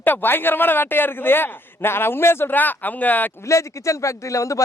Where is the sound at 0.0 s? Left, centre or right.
Left.